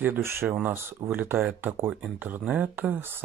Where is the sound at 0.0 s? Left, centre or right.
Right.